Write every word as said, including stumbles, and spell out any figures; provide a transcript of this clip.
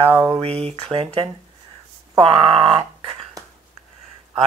Hillary Clinton? Bonk.